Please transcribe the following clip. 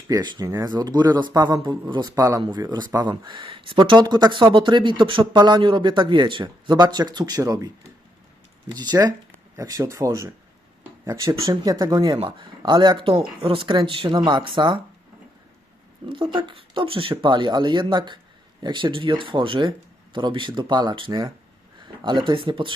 Śpieśnie, nie? Od góry rozpawam, rozpalam, mówię, rozpawam. Z początku tak słabo trybi, to przy odpalaniu robię tak, wiecie. Zobaczcie, jak cuk się robi. Widzicie? Jak się otworzy. Jak się przymknie, tego nie ma. Ale jak to rozkręci się na maksa, no to tak dobrze się pali, ale jednak jak się drzwi otworzy, to robi się dopalacz, nie? Ale to jest niepotrzebne.